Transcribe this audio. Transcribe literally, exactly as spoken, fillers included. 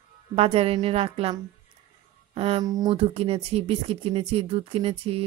বাজারে এনে রাখলাম। মধু কিনেছি, বিস্কিট কিনেছি, দুধ কিনেছি।